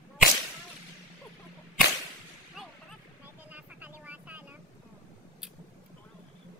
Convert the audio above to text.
Ay, taas. Medyo nasa kaliwa siya, no?